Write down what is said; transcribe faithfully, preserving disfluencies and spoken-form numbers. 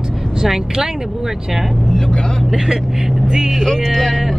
Zijn kleine broertje. Luca. Die uh,